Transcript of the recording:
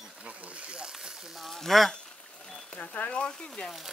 ね。野菜が美味しいんだよ。